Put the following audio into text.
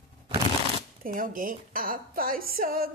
Tem alguém apaixonado.